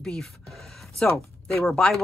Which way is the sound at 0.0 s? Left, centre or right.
Centre.